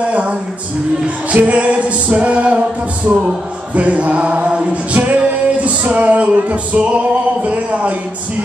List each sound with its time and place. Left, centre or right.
0.0 s music: right